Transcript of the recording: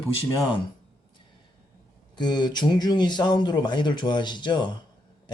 보시면 그 중중이 사운드로 많이들 좋아하시죠?